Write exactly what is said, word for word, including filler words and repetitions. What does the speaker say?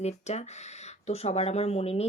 তো সবার আমার মনে নেই।